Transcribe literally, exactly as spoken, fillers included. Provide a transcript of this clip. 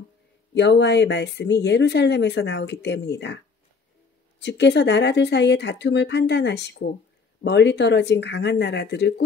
여호와의 말씀이 예루살렘에서 나오기 때문이다. 주께서 나라들 사이의 다툼을 판단하시고 멀리 떨어진 강한 나라들을